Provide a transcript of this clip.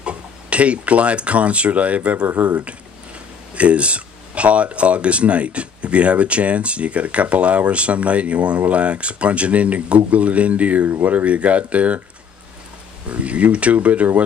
Taped live concert I have ever heard is Hot August Night. If you have a chance, you got a couple hours some night and you want to relax, punch it in and Google it into your whatever you got there, or YouTube it or whatever.